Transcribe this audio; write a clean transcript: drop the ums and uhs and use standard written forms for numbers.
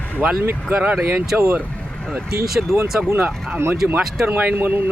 वाल्मिक कराड यांच्यावर 302चा गुन्हा, म्हणजे मास्टर माइंड म्हणून.